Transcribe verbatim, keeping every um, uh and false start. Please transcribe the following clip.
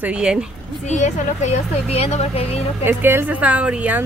Se viene. Sí, eso es lo que yo estoy viendo porque vino que Es que él se estaba orillando.